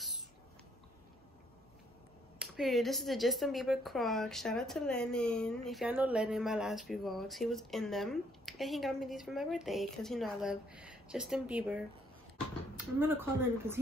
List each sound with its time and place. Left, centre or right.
2.3 s speech: centre